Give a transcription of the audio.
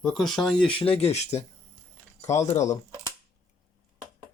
Bakın, şu an yeşile geçti. Kaldıralım.